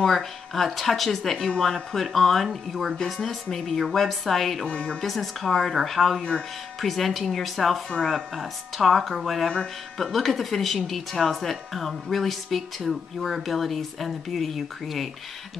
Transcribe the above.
More touches that you want to put on your business, maybe your website or your business card or how you're presenting yourself for a talk or whatever. But look at the finishing details that really speak to your abilities and the beauty you create.